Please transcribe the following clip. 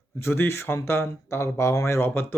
যদি সন্তান তার বাবা মায়ের অবাধ্য।